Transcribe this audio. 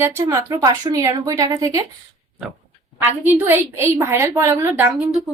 যাচ্ছে মাত্র 599 টাকা থেকে। আগে কিন্তু এই ভাইরাল পলাগুলোর দাম কিন্তু খুব।